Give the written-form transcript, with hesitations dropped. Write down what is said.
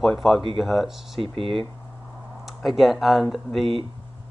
1.5 gigahertz CPU. Again, and the